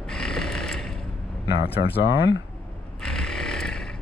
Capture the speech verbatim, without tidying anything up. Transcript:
Now it turns on.